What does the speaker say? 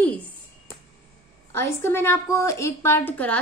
इसका मैंने आपको एक पार्ट करा।